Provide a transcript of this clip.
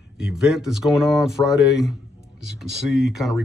Event that's going on Friday. As you can see, kind of